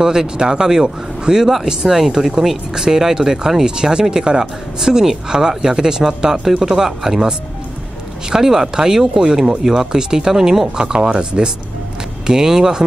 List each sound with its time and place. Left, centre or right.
0.0 s speech: centre
10.8 s speech: right